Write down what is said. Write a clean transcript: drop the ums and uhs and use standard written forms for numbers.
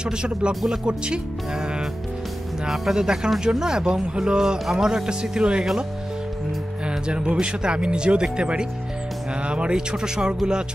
ছোট ছোট ব্লগগুলো করছি আপনাদের দেখানোর জন্য, এবং হলো আমারও একটা স্মৃতি রয়ে গেল যেন ভবিষ্যতে আমি নিজেও দেখতে পারি আমার এই ছোট শহরগুলো।